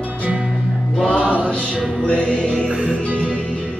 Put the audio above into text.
Wash away.